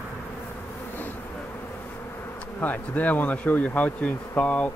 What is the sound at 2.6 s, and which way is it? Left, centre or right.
Speech, left.